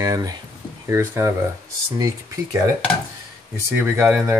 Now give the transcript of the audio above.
And here's kind of a sneak peek at it. You see we got in there.